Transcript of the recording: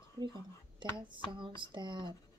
소리가 나. That sounds that.